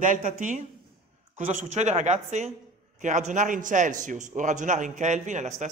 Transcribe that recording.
Delta T, cosa succede, ragazzi? Che ragionare in Celsius o ragionare in Kelvin è la stessa.